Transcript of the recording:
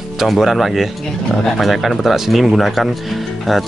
Comboran Pak nggih. Kebanyakan peternak sini menggunakan.